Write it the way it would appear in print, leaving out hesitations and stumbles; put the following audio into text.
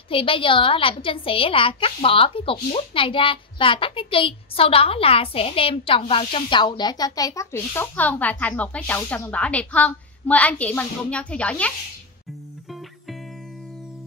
Thì bây giờ là Bích Trinh sẽ là cắt bỏ cái cục mút này ra và tách cái ki, sau đó là sẽ đem trồng vào trong chậu để cho cây phát triển tốt hơn và thành một cái chậu trồng đỏ đẹp hơn. Mời anh chị mình cùng nhau theo dõi nhé.